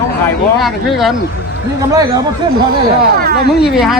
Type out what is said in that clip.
ขายบ่ คือกัน มีกำไรก็เอามาขึ้นเขาได้เลย แล้วมึงสิไปหา